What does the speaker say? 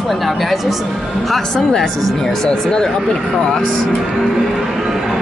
One now, guys. There's some hot sunglasses in here, so it's another up and across.